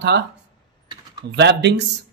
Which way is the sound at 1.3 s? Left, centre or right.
Right.